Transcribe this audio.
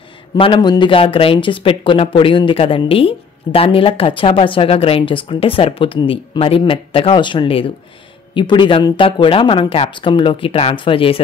మనం ముందుగా గ్రైండ్ చేసి పెట్టుకున్న పొడి ఉంది కదండి, దాన్ని ఇలా కచ్చాపచ్చాగా గ్రైండ్ చేసుకుంటే సరిపోతుంది, మరి మెత్తగా అవసరం లేదు. ఇప్పుడు ఇదంతా కూడా మనం క్యాప్సికంలోకి ట్రాన్స్ఫర్ చేసే.